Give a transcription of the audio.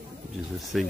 16.